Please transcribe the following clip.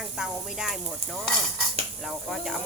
เตาไม่ได้หมดเนาะ เราก็จะเอา